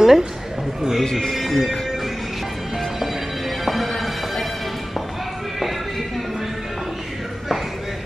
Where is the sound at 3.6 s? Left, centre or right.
Centre.